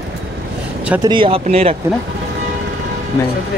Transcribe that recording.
छतरी आप नहीं रखते ना? नहीं।